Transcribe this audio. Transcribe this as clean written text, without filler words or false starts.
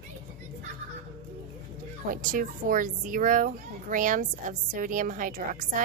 0.240 grams of sodium hydroxide.